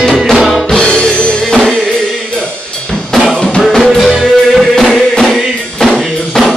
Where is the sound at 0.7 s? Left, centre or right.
Left.